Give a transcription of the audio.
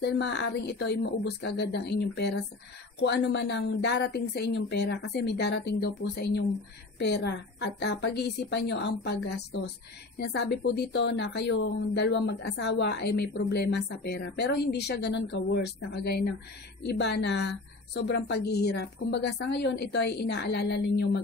Dahil maaaring ito ay maubos kagad ang inyong pera kung ano man ang darating sa inyong pera, kasi may darating daw po sa inyong pera at pag-iisipan nyo ang paggastos. Sinasabi po dito na kayong dalawang mag-asawa ay may problema sa pera, pero hindi siya ganun ka-worse na kagaya ng iba na sobrang paghihirap. Kumbaga sa ngayon, ito ay inaalala ninyong